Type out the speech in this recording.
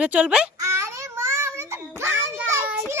চলবে। আরে মা, আমরা তো গান গাইছিলাম।